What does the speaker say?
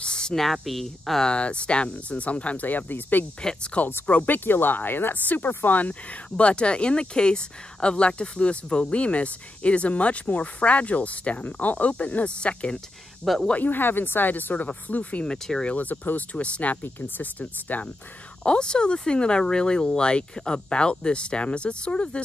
Snappy stems, and sometimes they have these big pits called scrobiculae, and that's super fun. But in the case of Lactifluus volemus, it is a much more fragile stem. I'll open in a second, but what you have inside is sort of a floofy material as opposed to a snappy, consistent stem. Also, the thing that I really like about this stem is it's sort of this